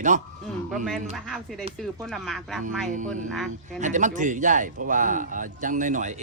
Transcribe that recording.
เนาะ บ่แม่นว่าเฮาสิได้ซื้อผลหมากรากไม้ให้เพิ่นนะ ให้แต่มันถืกยาย เพราะว่าจังน้อยๆ